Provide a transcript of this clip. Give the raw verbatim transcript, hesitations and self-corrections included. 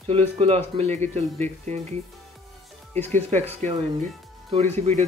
चलो इसको लास्ट में लेके चल देखते हैं कि इसके स्पेक्स क्या होंगे। थोड़ी सी वीडियो।